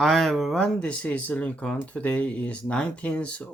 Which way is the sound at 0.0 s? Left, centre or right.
Centre.